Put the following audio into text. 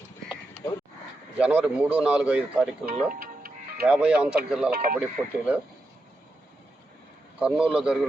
జనవరి 3, 4, 5 తారీఖుల్లో 50 అంతర్ జిల్లాల కబడ్డీ పోటీలు కర్నూలులో.